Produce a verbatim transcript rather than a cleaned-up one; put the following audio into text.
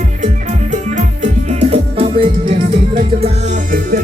មកវិញទាំងទីត្រៃចលាពី។